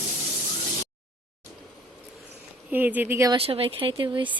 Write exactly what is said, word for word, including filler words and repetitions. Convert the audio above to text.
এই যেদিকে আবার সবাই খাইতে বসছে।